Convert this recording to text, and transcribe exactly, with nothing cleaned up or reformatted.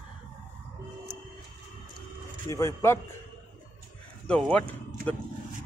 If I pluck the what the.